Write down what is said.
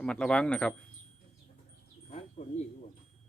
ระมัดระวังนะครับ หาคนนี่ด้วย